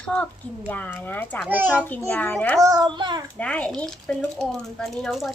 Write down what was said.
ชอบกินยานะ จากไม่ชอบกินยานะ ได้ อันนี้เป็นลูกอม ตอนนี้น้องพอ